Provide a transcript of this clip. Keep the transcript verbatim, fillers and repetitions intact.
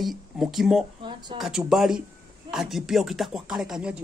Mukimo, kachumbari, ati pia ukitaka kale kanywaji.